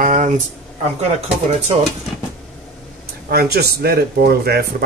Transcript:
And I'm going to cover it up and just let it boil there for about